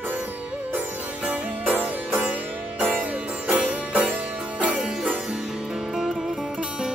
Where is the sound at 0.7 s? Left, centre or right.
Right.